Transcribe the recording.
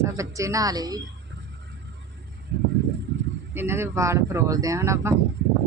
بچے نہا لئے جی۔ ایہناں دے وال پھرولدے آ ہن آپاں۔